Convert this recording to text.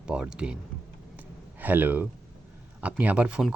পরদিন। হ্যালো, আপনি আবার ফোন।